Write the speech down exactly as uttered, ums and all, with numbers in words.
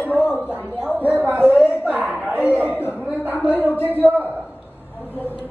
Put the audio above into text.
Thế bà Thế bà ông, ông tưởng lên tám mấy ông chết chưa?